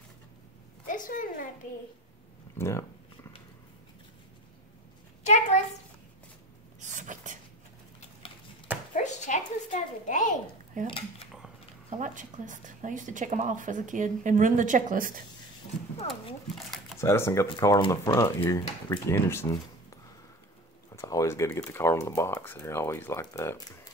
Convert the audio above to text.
This one might be. Yeah. Checklist. Sweet. First checklist of the day. Yep. I like checklist. I used to check them off as a kid and run the checklist. Oh. So Addison got the card on the front here, Rickey Henderson. It's always good to get the card on the box. I always like that.